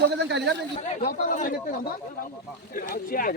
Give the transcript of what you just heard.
दोघं जण खाली जा.